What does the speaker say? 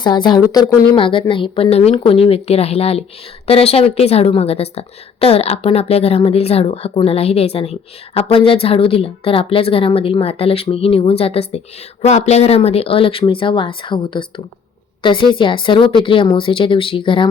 झाडू तर कोणी मागत नाही, पण नवीन कोणी व्यक्ती राहायला आले तर अशा व्यक्ती झाडू मागत असतात. तर आपण आपल्या घरामधील झाडू हा कोणालाही द्यायचा नाही. आपण जर झाडू दिला तर आपल्याच घरामधील माता लक्ष्मी ही निघून जात असते व आपल्या घरामध्ये अलक्ष्मीचा वास हा होत असतो. तसेच या सर्व पितृ अमावस्येच्या दिवशी घरा.